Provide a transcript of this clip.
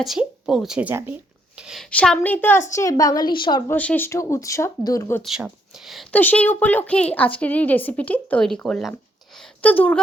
কাছে পৌঁছে যাবে। সামনেই তো আসছে বাঙালির সর্বশ্রেষ্ঠ উৎসব দুর্গোৎসব। তো সেই উপলক্ষেই আজকের এই রেসিপিটি তৈরি করলাম। তো দুর্গা